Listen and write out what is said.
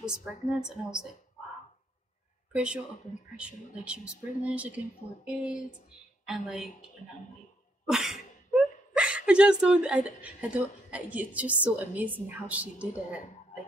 Was pregnant, and I was like, wow, pressure upon pressure. Like, she was pregnant, she came for it, and I'm like, I just don't, I don't, it's just so amazing how she did it. Like,